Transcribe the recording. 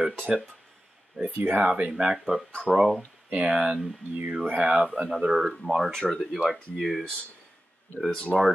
Tip: if you have a MacBook Pro and you have another monitor that you like to use that's large.